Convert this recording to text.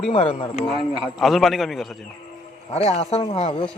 उडी मारणार तो. नाही, मी हात अजून पाणी कमी कर सचिन. अरे असं हा व्यवस्थित.